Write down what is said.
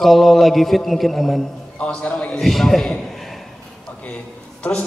Kalau lagi fit mungkin aman. Oh, sekarang lagi kurang fit. Oke. Terus.